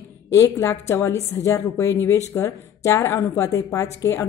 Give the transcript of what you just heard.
1,44,000 रुपये निवेश कर 4:5 के।